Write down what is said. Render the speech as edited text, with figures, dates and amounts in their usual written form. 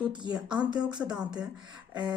Тут є антиоксиданти.